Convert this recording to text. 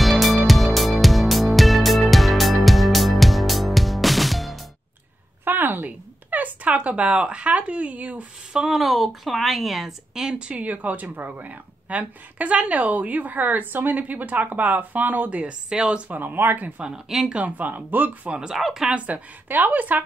Finally, let's talk about how do you funnel clients into your coaching program. Because I know you've heard so many people talk about funnel this, sales funnel, marketing funnel, income funnel, book funnels, all kinds of stuff. They always talk